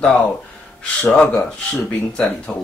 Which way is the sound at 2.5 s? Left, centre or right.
Centre.